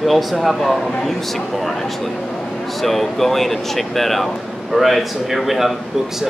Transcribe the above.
They also have a music bar actually, so go in and check that out. Alright, so here we have Books.